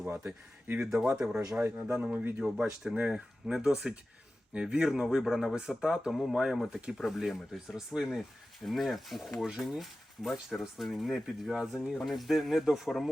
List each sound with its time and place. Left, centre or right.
0.0 s speech: centre
0.3 s speech: right
0.9 s speech: centre